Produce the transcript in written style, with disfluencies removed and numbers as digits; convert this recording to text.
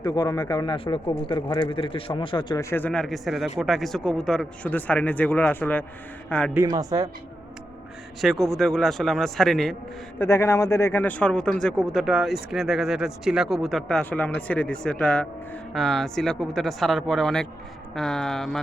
গরমের কারণে আসলে কবুতর ঘরের ভিতরে একটু সমস্যা হচ্ছিলো, সেজন্য আর কি ছেড়ে দেয়। গোটা কিছু কবুতর শুধু ছাড়িনি, যেগুলোর আসলে ডিম আছে সেই কবুতরগুলো আসলে আমরা ছাড়িনি। তো দেখেন আমাদের এখানে সর্বপ্রথম যে কবুতরটা স্ক্রিনে দেখা যায়, এটা চিলা কবুতরটা আসলে আমরা ছেড়ে দিচ্ছি। এটা চিলা কবুতরটা ছাড়ার পরে অনেক।